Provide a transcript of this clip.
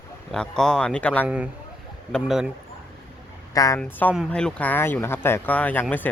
แล้วก็อันนี้กำลัง ดำเนิน การซ่อมให้ลูกค้าอยู่นะครับ แต่ก็ยังไม่เสร็จ